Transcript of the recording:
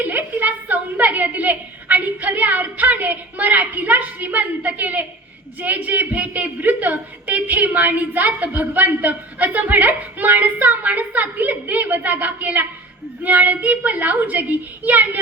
तिला सौंदर्य दिले आणि खऱ्या अर्थाने मराठीला श्रीमंत केले. जे जे भेटे वृत तेथे मानी जात भगवंत असं म्हणत माणसा माणसातील देव जागा केला. ज्ञानदीप लावू जगी या.